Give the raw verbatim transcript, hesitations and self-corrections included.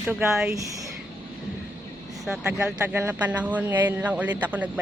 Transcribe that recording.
Ito guys, sa tagal-tagal na panahon, ngayon lang ulit ako nagbalik.